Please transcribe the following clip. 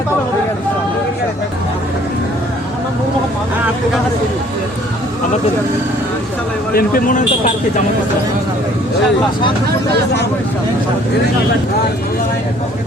আমাদের এমপি মনোনীত প্রার্থী জামাত ইসলাম।